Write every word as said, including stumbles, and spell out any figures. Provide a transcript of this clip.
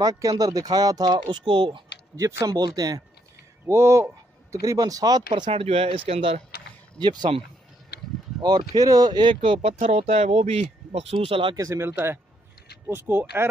Truck के अंदर दिखाया था, उसको जिप्सम बोलते हैं। वो तकरीबन सात परसेंट जो है इसके अंदर जिप्सम। और फिर एक पत्थर होता है, वो भी मखसूस इलाके से मिलता है, उसको।